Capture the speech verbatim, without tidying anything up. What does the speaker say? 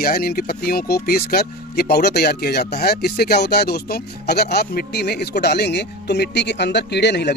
है। नीम की पत्तियों को पीस कर ये पाउडर तैयार किया जाता है। इससे क्या होता है दोस्तों, अगर आप मिट्टी में इसको डालेंगे तो मिट्टी के अंदर कीड़े नहीं लगेंगे।